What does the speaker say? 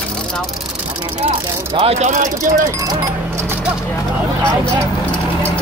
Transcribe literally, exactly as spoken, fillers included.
Rồi cho nó chút xíu đi.